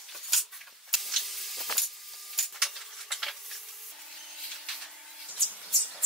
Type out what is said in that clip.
(no speech)